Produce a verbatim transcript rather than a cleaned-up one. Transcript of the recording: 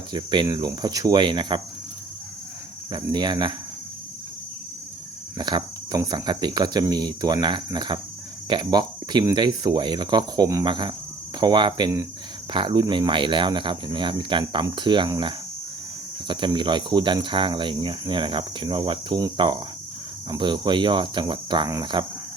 จะเป็นหลวงพ่อช่วยนะครับ แบบนี้นะ นะครับ ตรงสังคติก็จะมีตัวนะนะครับ แกะบล็อกพิมพ์ได้สวยแล้วก็คมนะครับเพราะว่าเป็นพระรุ่นใหม่ ๆ แล้วนะครับ เห็นไหมครับมีการปั๊มเครื่องนะ แล้วก็จะมีรอยคู่ด้านข้างอะไรอย่างเงี้ยเนี่ยนะครับ เขียนว่าวัดทุ่งต่อ อำเภอห้วยยอดจังหวัดตรังนะครับ